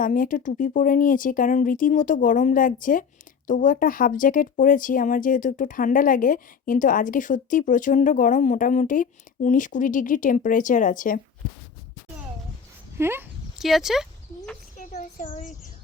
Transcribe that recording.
আমি একটা টুপি পরে নিয়েছি কারণ রীতিমতো গরম লাগছে, তবুও একটা হাফ জ্যাকেট পরেছি, আমার যেহেতু একটু ঠান্ডা লাগে। কিন্তু আজকে সত্যিই প্রচণ্ড গরম, মোটামুটি 19-20 ডিগ্রি টেম্পারেচার আছে। কি আছে?